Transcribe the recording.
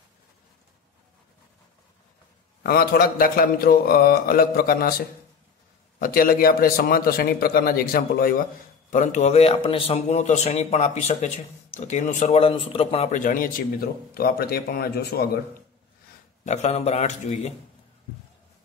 આમાં થોડાક દાખલા મિત્રો અલગ પ્રકારના છે. અત્યાર લગી આપણે સમાંતર શ્રેણી પ્રકારના જ એક્ઝામ્પલો આવ્યા, પરંતુ હવે આપણને સમગુણોત્તર શ્રેણી પણ આપી શકે છે, તો તેનું સરવાળાનું સૂત્ર પણ આપણે જાણીએ છીએ મિત્રો. તો આપણે તે પ્રમાણે જોશું આગળ. દાખલા નંબર 8 જોઈએ.